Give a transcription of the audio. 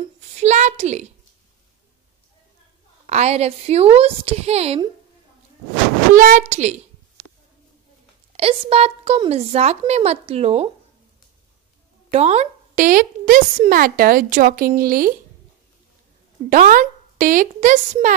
Flatly. I refused him flatly. इस बात को मजाक में मत लो। Don't take this matter jokingly. Don't take this matter.